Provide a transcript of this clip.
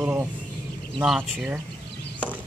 Little notch here.